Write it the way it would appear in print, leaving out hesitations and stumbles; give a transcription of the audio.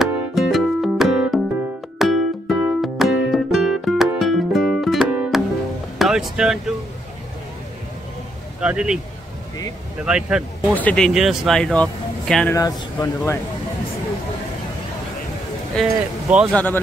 Now it's turn to Kadili, Leviathan, most dangerous ride of Canada's Wonderland. ਇਹ ਬਹੁਤ ਜ਼ਿਆਦਾ।